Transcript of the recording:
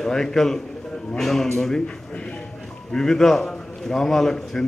రాయికల్ మండలంలోని వివిధ గ్రామాలకు చెందిన.